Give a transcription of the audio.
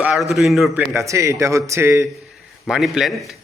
আরও দুটো indoor plant আছে, এটা হচ্ছে মানি প্ল্যান্ট।